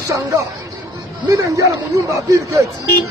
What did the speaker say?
Shanga mimi naingia na munyumba ya Bill Gates.